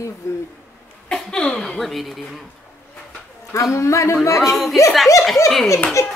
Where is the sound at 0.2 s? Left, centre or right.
Left.